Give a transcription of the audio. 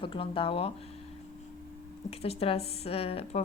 Wyglądało. Ktoś teraz powie,